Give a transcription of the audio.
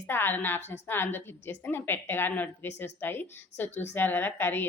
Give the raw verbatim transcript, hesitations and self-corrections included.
All అనే options అందరూ click చేస్తే నేను పెట్టగానే నోటిఫికేషన్ వస్తాయి. సో చూసారు కదా కర్రీ.